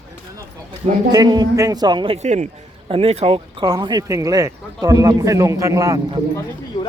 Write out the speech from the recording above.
เพลงสองไม่ขึ้น อันนี้เขาให้เพลงแรกตอนลำให้ลงข้างล่างครับ ตอนนี้ที่อยู่